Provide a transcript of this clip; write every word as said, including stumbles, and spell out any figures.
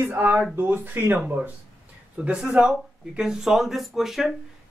These are those three numbers. So this is how you can solve this question.